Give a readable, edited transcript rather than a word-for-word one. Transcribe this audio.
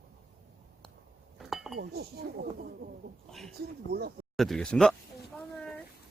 드리겠습니다.